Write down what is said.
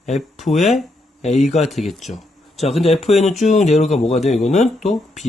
F의 A가 되겠죠. 자, 근데 FA는 쭉 내려가 뭐가 돼요? 이거는 또 B.